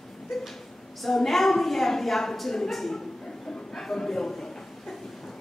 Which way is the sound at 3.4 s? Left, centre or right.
Centre.